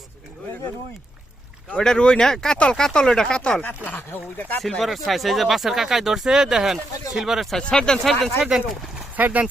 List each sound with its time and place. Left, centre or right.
1.8 s speech: centre
3.8 s speech: left
4.8 s speech: centre
7.6 s speech: centre
8.4 s speech: centre
9.1 s speech: right